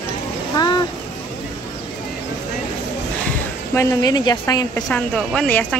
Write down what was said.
Ah. Bueno, miren, ya están empezando, bueno, ya están.